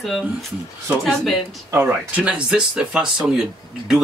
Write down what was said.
Song. So it happened. All right. Tina, is this the first song you're doing?